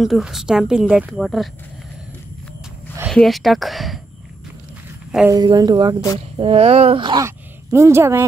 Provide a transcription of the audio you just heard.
To stamp in that water. We are stuck. I was going to walk there. Oh, ninja man.